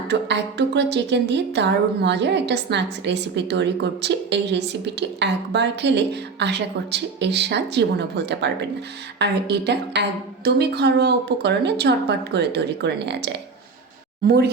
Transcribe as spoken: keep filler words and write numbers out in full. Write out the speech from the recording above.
মাত্র এক টুকরো চিকেন দিয়ে দারুণ মজার একটা স্ন্যাক্স রেসিপি তৈরি করছি। এই রেসিপিটি একবার খেলে আশা করছি এর স্বাদ জীবনও ভুলতে পারবেন না। আর এটা একদমই ঘরোয়া উপকরণে ঝটপট করে তৈরি করে নেওয়া যায়। মুরগি।